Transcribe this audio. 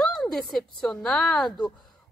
Tão decepcionado.